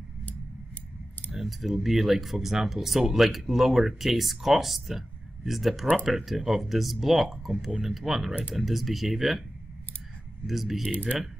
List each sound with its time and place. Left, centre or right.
1.3 s speech: centre
10.4 s speech: centre